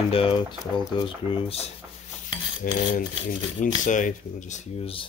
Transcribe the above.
Out all those grooves, and in the inside we'll just use